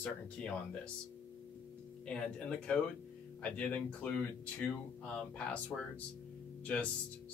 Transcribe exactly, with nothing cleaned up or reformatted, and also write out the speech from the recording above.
Certain key on this. And in the code, I did include two um, passwords just.